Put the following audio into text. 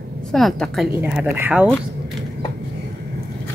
سننتقل إلى هذا الحوض.